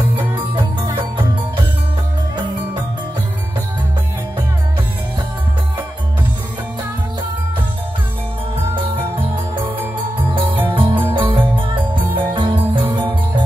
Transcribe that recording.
(no speech)